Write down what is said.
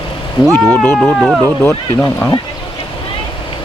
อุ้ยโดดโดดโดดโดดโดดโดดพี่น้องเอา